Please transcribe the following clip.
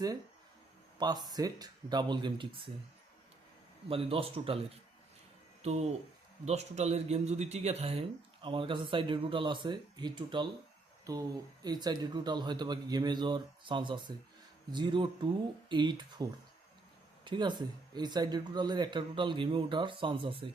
5 set double game টিকছে, মানে 10 টোটালের। তো 10 টোটালের game যদি টিকে থাকে, আমার কাছে সাইডে টোটাল আছে হিট টোটাল, তো এই সাইডে টোটাল হয়তো বাকি গেমে যাওয়ার চান্স আছে 0284, ঠিক আছে। এই সাইডে টোটালের একটা টোটাল গেমে ওঠার চান্স আছে।